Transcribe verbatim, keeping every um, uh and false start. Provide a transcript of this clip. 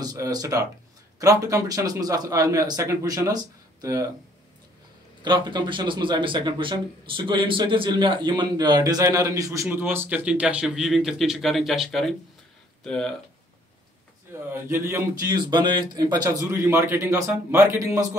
Start. Craft competitions منٛز اَتھ آو مےٚ سیکنڈ پوزِشن حظ، تہٕ کرافٹ کمپٹِشنس منٛز آیہِ مےٚ سیکنڈ پوزِشن۔ سُہ گوٚو ییٚمہِ سۭتۍ حظ ییٚلہِ مےٚ یِمن ڈِزاینرن نِش وٕچھمُت اوس کِتھ کٔنۍ کیاہ چھِ ویٖوِنٛگ، کِتھ کٔنۍ چھِ کَرٕنۍ، کیاہ چھِ کَرٕنۍ۔ تہٕ ییٚلہِ یِم چیٖز بَنٲیِتھ اَمہِ پَتہٕ چھِ اَتھ ضروٗری مارکیٹِنٛگ آسان۔ مارکیٹِنٛگ منٛز۔